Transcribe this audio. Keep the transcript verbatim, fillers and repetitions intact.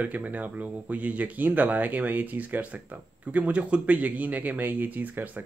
करके मैंने आप लोगों को ये यकीन दिलाया कि मैं ये चीज़ कर सकता हूँ, क्योंकि मुझे खुद पे यकीन है कि मैं ये चीज़ कर सकता।